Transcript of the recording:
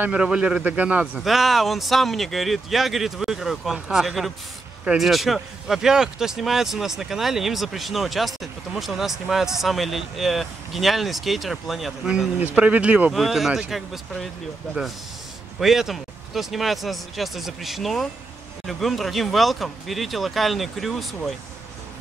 Камера Валеры Даганадзе. Да, он сам мне говорит, я, говорит, выиграю конкурс. Я говорю, Конечно. Ты чё? Во-первых, кто снимается у нас на канале, им запрещено участвовать, потому что у нас снимаются самые гениальные скейтеры планеты. Ну, несправедливо будет иначе. Это как бы справедливо, да. Да. Поэтому, кто снимается у нас, участвовать запрещено. Любым другим welcome. Берите локальный crew свой.